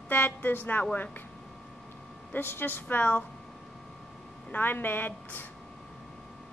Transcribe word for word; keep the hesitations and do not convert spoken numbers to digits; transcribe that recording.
That does not work. This just fell, and I'm mad.